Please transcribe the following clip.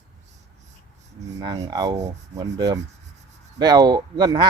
นั่งเอาเหมือนเดิม ได้เอาเงิน